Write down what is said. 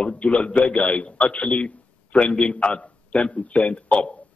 Julius Berger is actually trending at 10% up.